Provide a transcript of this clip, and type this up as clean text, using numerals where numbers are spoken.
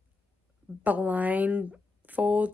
Blindfold.